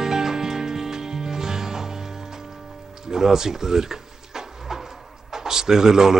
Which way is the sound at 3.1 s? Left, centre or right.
Centre.